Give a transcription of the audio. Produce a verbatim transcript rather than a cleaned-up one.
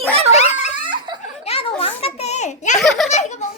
야, 너 왕 같아. 야, 누가 이거 먹.